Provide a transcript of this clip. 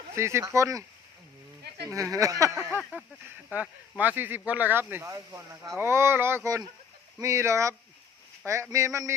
40 คน มา 40 คนแล้วครับนี่ 100 คนนะครับ โอ้100 คน มีเหรอครับไปมีมันมี